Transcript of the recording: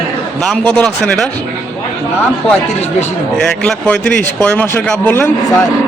দাম কত রাখছেন এটা? দাম 35 বেশি না। 1,35,000। কয় মাসের গাব বললেন? 4।